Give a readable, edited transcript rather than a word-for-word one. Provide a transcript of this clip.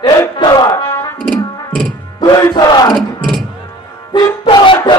এক তালাক, দুই তালাক, তিন তালাক।